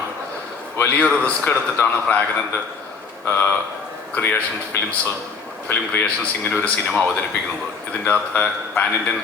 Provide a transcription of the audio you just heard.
വലിയൊരു റിസ്ക് എടുത്തിട്ടാണ് fragrant film creations ഇങ്ങനെ ഒരു സിനിമ അവതരിപ്പിക്കുന്നത്. ഇതിന്റെ അകത്ത് പാൻ ഇന്ത്യൻ.